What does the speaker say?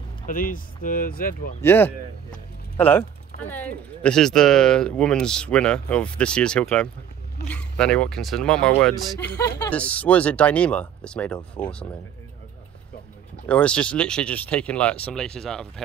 Are these the Z ones? Yeah. Hello. Hello. This is the woman's winner of this year's Hillclimb, Danny Watkinson. Mark my words. This, what is it, Dyneema it's made of or something? Or it's just literally just taking like some laces out of a pair.